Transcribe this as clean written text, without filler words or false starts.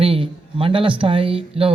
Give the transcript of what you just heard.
మండల స్థాయిలో.